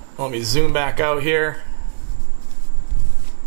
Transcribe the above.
Let me zoom back out here.